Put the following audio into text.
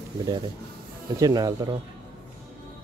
Vedere. Non c'è un altro.